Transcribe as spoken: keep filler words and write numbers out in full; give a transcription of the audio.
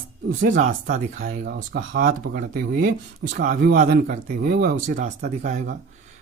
उसे रास्ता दिखाएगा। उसका हाथ पकड़ते हुए, उसका अभिवादन करते हुए वह उसे रास्ता दिखाएगा।